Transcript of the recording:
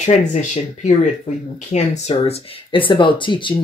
Transition period for you Cancers. It's about teaching.